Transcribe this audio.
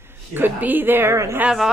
could be there and have